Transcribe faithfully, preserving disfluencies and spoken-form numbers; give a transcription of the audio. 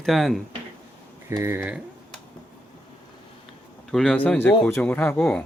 일단 그 돌려서 이제 고정을 하고.